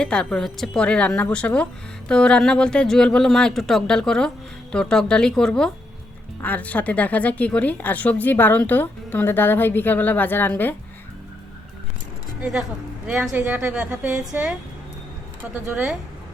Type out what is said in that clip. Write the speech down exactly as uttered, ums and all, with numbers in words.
তারপরে হচ্ছে পরে রান্না বসাবো। তো রান্না বলতে জুয়েল বললো মা একটু টক ডাল করো, তো টক ডালই করব। আর সাথে দেখা যাক কী করি। আর সবজি বারণ তো তোমাদের দাদাভাই বিকালবেলা বাজার আনবে। এই দেখো রেয়াংশ এই জায়গাটায় ব্যথা পেয়েছে কত জোরে।